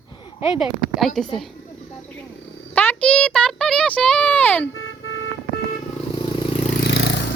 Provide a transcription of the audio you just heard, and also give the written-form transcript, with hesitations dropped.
এই দেখ আইতেছে। কাকি তাড়াতাড়ি আসেন।